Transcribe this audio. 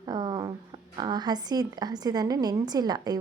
ಹಸಿದಂದರೆ ನೆನೆಸಿಲ್ಲ.